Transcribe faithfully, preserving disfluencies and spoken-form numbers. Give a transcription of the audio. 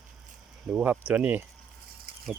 ดูครับตัวนี้